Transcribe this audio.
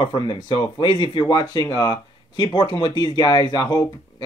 From them. So, Flazy, if you're watching, keep working with these guys. I hope